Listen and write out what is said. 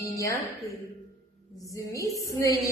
Підняти зміцнені.